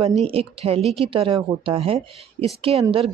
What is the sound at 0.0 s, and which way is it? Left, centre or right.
Speech, right.